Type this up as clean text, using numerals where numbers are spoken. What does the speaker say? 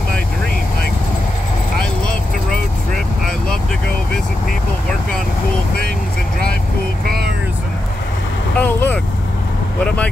My dream. Like, I love to road trip. I love to go visit people, work on cool things, and drive cool cars. And oh, look, what am I